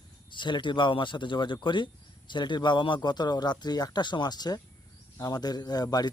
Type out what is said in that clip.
ছেলেটির বাবা মার সাথে যোগাযোগ করি। ছেলেটির বাবা মা গত রাত্রি 1টার সময় আসছে আমাদের বাড়ি।